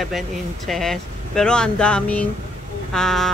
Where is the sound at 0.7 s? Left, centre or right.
Centre.